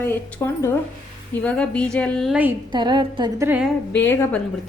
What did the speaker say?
ಹೆಚ್ಕೊಂಡು ಇವಾಗ ಬೀಜ ಎಲ್ಲ ಈ ಥರ ತೆಗೆದ್ರೆ ಬೇಗ ಬಂದ್ಬಿಡ್ತದೆ.